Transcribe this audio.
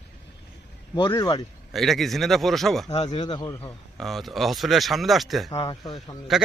মরির বাড়ি। এটা কি ঝিনাইদহ পৌরসভা? হ্যাঁ, ঝিনাইদহ পৌরসভা। হসপিটালের সামনে দিয়ে আসতে হয়? হ্যাঁ, হাসপাতালের সামনে। কাকা।